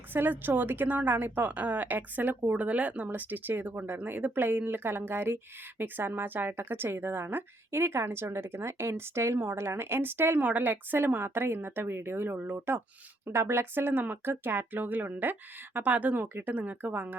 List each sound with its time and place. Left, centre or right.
0.1 s a woman's voice: right
16.2 s speech: right
16.5 s a woman's voice: right